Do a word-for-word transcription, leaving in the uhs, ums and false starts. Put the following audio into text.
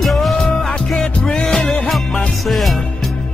No, I can't really help myself.